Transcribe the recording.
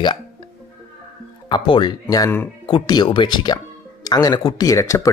അപ്പോൾ ഞാൻ കുട്ടിയെ ഉപേക്ഷിക്കാം. അങ്ങനെ കുട്ടിയെ രക്ഷപ്പെടു.